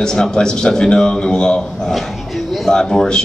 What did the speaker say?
And I'll play some stuff you know, and then we'll all buy Boris.